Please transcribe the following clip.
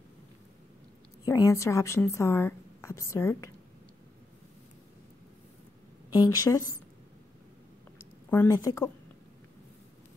Your answer options are absurd, anxious, or mythical.